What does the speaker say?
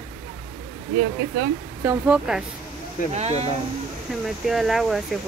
¿Y qué son? Son focas. Se metió el agua. Se metió el agua, se fue.